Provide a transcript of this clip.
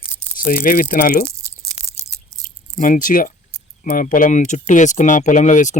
So ఇవే విత్తనాలు మంచిగా మన పొలం చుట్టూ వేసుకున్న, పొలంలో వేసుకున్న.